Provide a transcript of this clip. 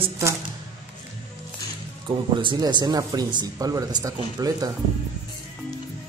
Esta, como por decir, la escena principal, ¿verdad? Está completa.